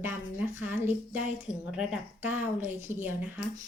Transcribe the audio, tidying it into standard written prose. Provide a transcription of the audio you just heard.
ดำนะคะ ลิปได้ถึงระดับ 9 เลยทีเดียวนะคะ